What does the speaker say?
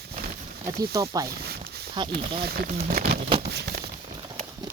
อาทิตย์ต่อไป พักอีกอาทิตย์หนึ่ง ไปเฮ็ด